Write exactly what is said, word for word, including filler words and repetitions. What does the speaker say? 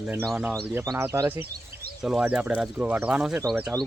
એટલે નવા નવા વિડીયો પણ આવતા રહેશે. ચલો, આજે આપણે રાજગરો વાઢવાનો છે, તો હવે ચાલુ.